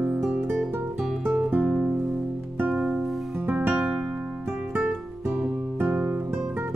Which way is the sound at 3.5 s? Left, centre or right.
Right.